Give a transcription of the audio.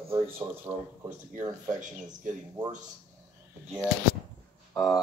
A very sore throat. Of course, the ear infection is getting worse again.